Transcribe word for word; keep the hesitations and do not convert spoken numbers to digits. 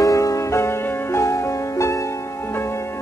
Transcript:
(no speech)